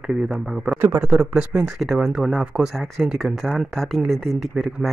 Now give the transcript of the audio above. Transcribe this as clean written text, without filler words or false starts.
Review தான் பார்க்க போகிறோம். படத்தோட ப்ளஸ் பாயிண்ட்ஸ் கிட்ட வந்தோன்னா of course action sequence தான். ஸ்டார்டிங்லேருந்து எண்டிங் வரைக்கும்.